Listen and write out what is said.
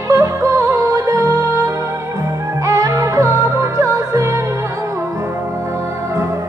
Bước cô đơn, em khóc cho duyên hững.